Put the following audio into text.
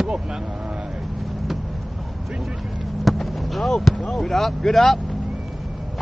Go, man. 3, 3, 3. Go, go. Good up, good up.